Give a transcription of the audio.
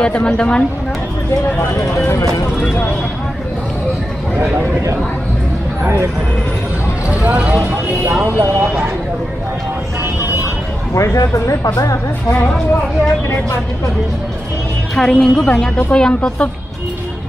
Ya teman-teman. Hari Minggu banyak toko yang tutup.